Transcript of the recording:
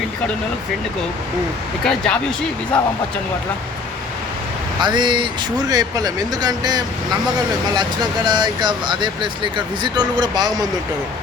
ఇంటికాడ ఉన్న వాళ్ళకి ఫ్రెండ్కు ఇక్కడ జాబ్ చూసి వీసా పంపొచ్చా నువ్వు అట్లా? అది షూర్గా చెప్పలేము, ఎందుకంటే నమ్మకం లేదు. మళ్ళీ వచ్చినాక ఇంకా అదే ప్లేస్లో ఇక్కడ విజిట్ వాళ్ళు కూడా బాగా మంది ఉంటారు.